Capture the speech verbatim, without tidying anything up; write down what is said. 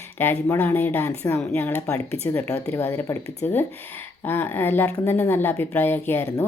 രാജിമോളാണ് ഈ ഡാൻസ് ഞങ്ങളെ പഠിപ്പിച്ചത് കേട്ടോ, തിരുവാതിര പഠിപ്പിച്ചത്. എല്ലാവർക്കും തന്നെ നല്ല അഭിപ്രായമൊക്കെ ആയിരുന്നു.